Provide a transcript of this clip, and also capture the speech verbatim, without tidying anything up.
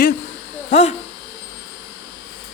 Hah?